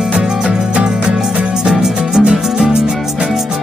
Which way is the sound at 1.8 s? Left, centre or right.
Right.